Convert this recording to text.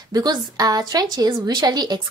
Because trenches we usually